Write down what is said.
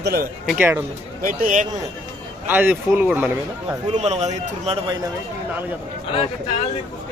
ఇంకేడుంది? బయట ఏకమే. అది పూలు కూడా మనమేనా? పూలు మనం అది తురునాడు పైన నాలుగు జతలు. ఓకే.